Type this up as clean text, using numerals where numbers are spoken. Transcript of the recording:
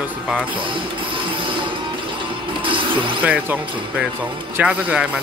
68转，准备中，准备中，加这个还蛮。